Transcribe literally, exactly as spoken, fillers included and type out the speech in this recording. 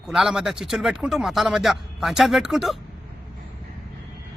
కులాల మధ్య చిచ్చులు పెట్టుకుంటూ, మతాల మధ్య పంచాయతీ పెట్టుకుంటూ.